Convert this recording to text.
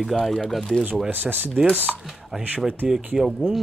Ligar aí HDs ou SSDs. A gente vai ter aqui alguns.